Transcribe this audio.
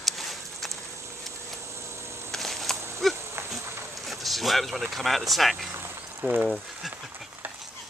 This is what happens when they come out of the sack. Yeah.